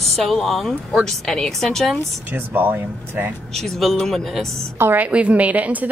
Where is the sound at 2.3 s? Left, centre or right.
Right.